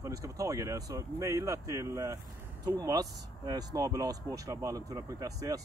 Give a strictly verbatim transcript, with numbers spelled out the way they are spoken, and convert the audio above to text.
För att ni ska få tag i det så mejla till eh, Thomas eh, snabel-a sportsclub vallentuna punkt se.